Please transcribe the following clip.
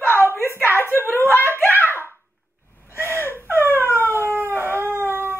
Pau biscate bruaca!